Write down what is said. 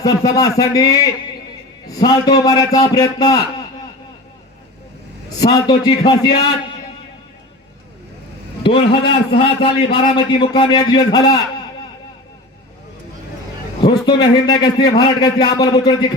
सबसबा संधी, साल्तो मारायचा प्रयत्न. साल्तोची खासियत, 2006 साली बारामती मुक्कामी एक दिवस झाला. रुस्तुम हिंद केसरी, महाराष्ट्र केसरी अमोल बुचडची.